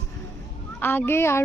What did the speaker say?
আগে।